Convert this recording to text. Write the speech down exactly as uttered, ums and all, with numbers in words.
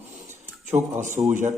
Çok az soğuyacak.